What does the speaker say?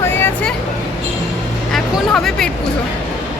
হয়ে গেছে, এখন হবে পেট পুজো।